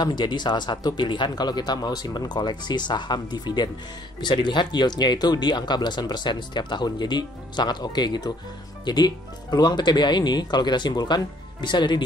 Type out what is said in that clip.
Menjadi salah satu pilihan kalau kita mau simpen koleksi saham dividen. Bisa dilihat yieldnya itu di angka belasan persen setiap tahun, jadi sangat oke gitu. Jadi peluang PTBA ini kalau kita simpulkan bisa dari